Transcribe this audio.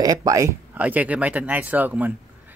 F7 ở trên cái máy tính Acer của mình.